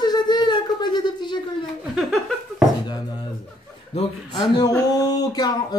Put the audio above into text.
C'est gentil, il est accompagné des petits chocolats. C'est la naze. Donc 1,40 €.